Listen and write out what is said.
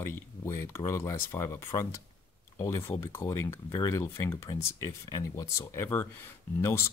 With Gorilla Glass 5 up front, oleophobic coating, very little fingerprints, if any whatsoever, no.